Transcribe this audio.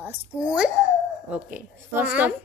School. Okay. First of